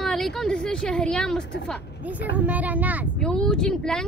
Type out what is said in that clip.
Alaikum, this is Shahriya Mustafa. This is Humaira Naz. You're watching Blank.